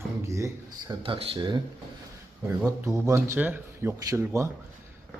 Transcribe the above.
풍기, 세탁실, 그리고 두 번째 욕실과.